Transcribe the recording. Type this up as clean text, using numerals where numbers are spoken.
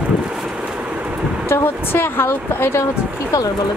এটা হচ্ছে হালকা, এটা হচ্ছে কি কালার বলে?